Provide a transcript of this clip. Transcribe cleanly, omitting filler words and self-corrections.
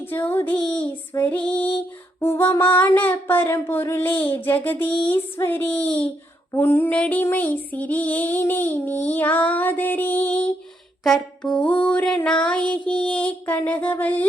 ஜோதீஸ்வரி, உவமான பரம்பொருளே ஜெகதீஸ்வரி, உன்னடிமை சிறியேனை நீ ஆதரி. கற்பூர நாயகியே கனகவல்லி.